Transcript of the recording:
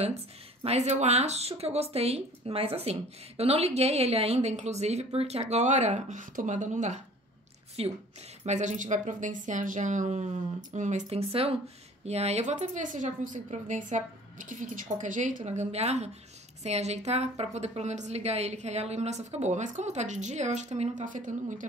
Antes, mas eu acho que eu gostei mais assim. Eu não liguei ele ainda, inclusive, porque agora a tomada não dá fio. Mas a gente vai providenciar já uma extensão. E aí eu vou até ver se eu já consigo providenciar que fique de qualquer jeito, na gambiarra, sem ajeitar, pra poder pelo menos ligar ele, que aí a iluminação fica boa. Mas como tá de dia, eu acho que também não tá afetando muito a